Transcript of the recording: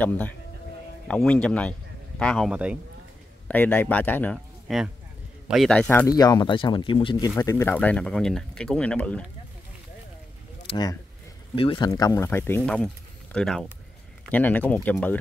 Chùm thôi, đậu nguyên chùm này tha hồ mà tiễn. Đây đây ba trái nữa nha. Bởi vì tại sao lý do mà tại sao mình kêu Musang King phải tiễn từ đầu đây nè bà con nhìn nè, cái cuống này nó bự nè. Nè, bí quyết thành công là phải tiễn bông từ đầu. Nhánh này nó có một chùm bự.